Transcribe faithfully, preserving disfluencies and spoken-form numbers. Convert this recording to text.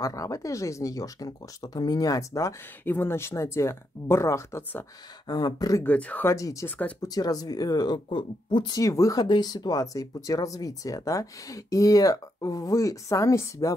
Пора в этой жизни, ёшкин кот, что-то менять, да, и вы начинаете барахтаться, прыгать, ходить, искать пути, разви... пути выхода из ситуации, пути развития, да, и вы сами себя.